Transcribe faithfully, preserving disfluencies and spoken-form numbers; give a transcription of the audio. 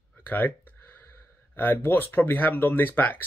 Okay. And what's probably happened on this back